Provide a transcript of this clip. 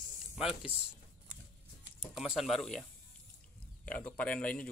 Malkist kemasan baru ya. Ya, untuk varian lainnya juga.